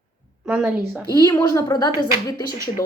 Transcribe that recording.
Мона Ліза. Її можна продати за 2000 доларів.